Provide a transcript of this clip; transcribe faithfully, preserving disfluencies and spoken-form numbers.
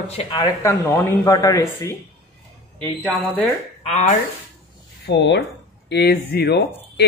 হচ্ছে আরেকটা নন inverter AC. এইটা আমাদের আর ফোর এ জিরো।